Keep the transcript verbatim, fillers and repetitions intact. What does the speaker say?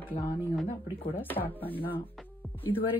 நீங்கள் வந்து அப்படி கூட ஸ்டார்ட் பண்ணலாம். இதுவரை.